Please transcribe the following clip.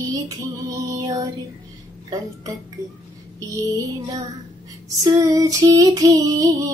थी और कल तक ये ना सुलझी थी।